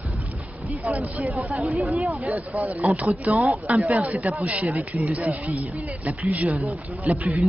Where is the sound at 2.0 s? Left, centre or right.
Right.